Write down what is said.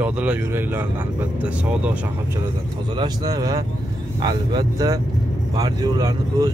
Piyodalar yo'laklarini albatta savdo shoxobchalaridan tozalashni va albatta bordyurlarni o'z.